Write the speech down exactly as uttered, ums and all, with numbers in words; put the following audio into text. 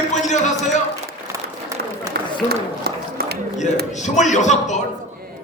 몇 번 일어섰어요? 예, 스물여섯 번.